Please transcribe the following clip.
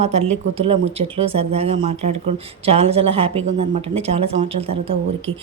మా తల్లి కూతుర్ల ముచ్చట్లు సరదాగా మాట్లాడుకుంటూ చాలా చాలా హ్యాపీగా ఉందన్నమాట అండి. చాలా సంవత్సరాల తర్వాత ఊరికి.